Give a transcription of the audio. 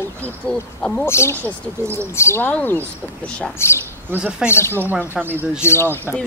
People are more interested in the grounds of the chateau. There was a famous Lorraine family, the Girard family.